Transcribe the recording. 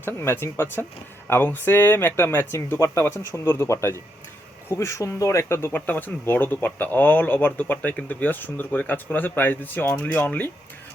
Matching পাচ্ছেন এবং same একটা ম্যাচিং দুপাট্টা পাচ্ছেন, সুন্দর দুপাট্টা জি, খুবই সুন্দর একটা দুপাট্টা পাচ্ছেন, বড় দুপাট্টা, অল ওভার দুপাট্টায় কিন্তু বেশ সুন্দর করে কাজ করা আছে। প্রাইস দিচ্ছি অনলি অনলি